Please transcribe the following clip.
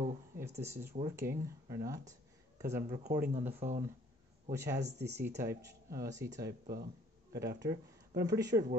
If this is working or not, because I'm recording on the phone, which has the C-type adapter, but I'm pretty sure it works.